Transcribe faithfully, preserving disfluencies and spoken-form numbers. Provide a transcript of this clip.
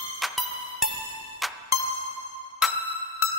(no speech)